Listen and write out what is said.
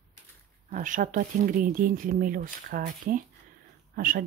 Așa, toate ingredientele mele uscate. Așa.